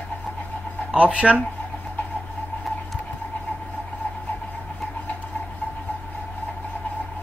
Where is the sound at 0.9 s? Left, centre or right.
Right.